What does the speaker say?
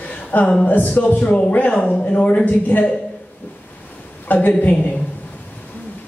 A sculptural realm in order to get a good painting.